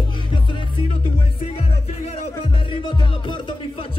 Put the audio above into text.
Io sono il Sino, tu vuoi il sigaro, Figaro. Quando arrivo te lo porto, mi faccio.